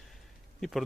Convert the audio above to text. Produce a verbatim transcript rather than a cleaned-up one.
І.